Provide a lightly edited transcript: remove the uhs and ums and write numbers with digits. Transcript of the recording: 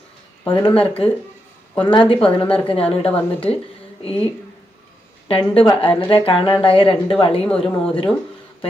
11:30-ക്ക്, 1-ാം തീയതി 11:30-ക്ക് ഞാനിവിടെ വന്നിട്ട് ഈ എന്റെ കാണാണ്ടായ 2 വളയും ഒരു മോതിരവും.